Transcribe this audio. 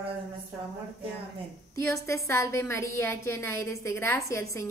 Hora de nuestra muerte. Amén. Dios te salve María, llena eres de gracia, el Señor.